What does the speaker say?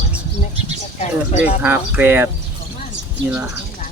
เออเลข58นี่ล่ะ